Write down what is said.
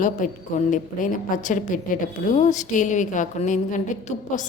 పెట్టుకోండి ఎప్పుడైనా పచ్చడి పెట్టేటప్పుడు, స్టీల్వి కాకుండా, ఎందుకంటే తుప్పు.